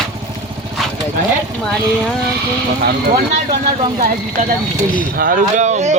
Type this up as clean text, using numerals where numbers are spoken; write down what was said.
મારી આંખો. Donald Donald Don ગાય જીતા હતા. સારું ગાઓ.